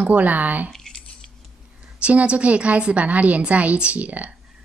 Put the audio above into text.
过来，现在就可以开始把它连在一起了。